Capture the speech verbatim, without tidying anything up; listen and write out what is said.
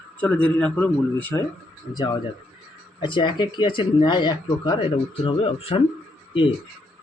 চলো দেরি না করে মূল বিষয়ে যাওয়া যাক। আচ্ছা, একে কী আছে? ন্যায় এক প্রকার, এটা উত্তর হবে অপশান এ।